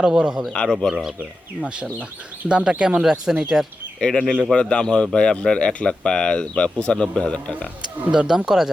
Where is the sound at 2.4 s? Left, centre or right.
Right.